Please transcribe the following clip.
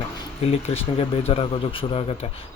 ಇಲ್ಲಿ ಕೃಷ್ಣಗೆ ಬೇಜಾರಾಗೋದಕ್ಕೆ ಶುರು ಆಗುತ್ತೆ.